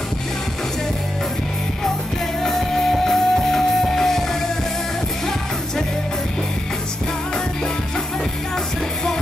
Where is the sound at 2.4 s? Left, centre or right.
Centre.